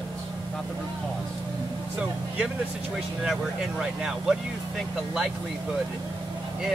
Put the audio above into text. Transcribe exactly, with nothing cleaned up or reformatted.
Not the root cause. So, given the situation that we're in right now, what do you think the likelihood